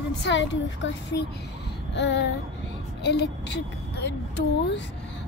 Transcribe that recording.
Inside we've got three electric doors.